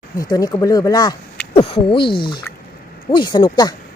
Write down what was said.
นี่ตัวนี้ก็เบลอเบล่าโอ้โหย อุ้ยสนุกจ้ะ